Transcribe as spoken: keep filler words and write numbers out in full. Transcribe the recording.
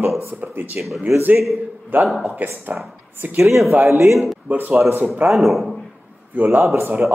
Seperti chamber music dan orkestra. Sekiranya violin bersuara soprano, viola bersuara.